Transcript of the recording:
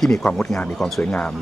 ที่มีความงดงามมีความสวยงาม